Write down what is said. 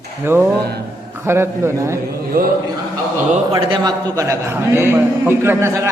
ह्यो खऱ्यातलो नाही. ह्यो ह्यो पडद्यामागचो कलाकार, म्हणजे तिकडनं सगळा.